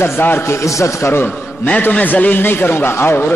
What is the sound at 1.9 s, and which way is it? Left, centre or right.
Speech, left.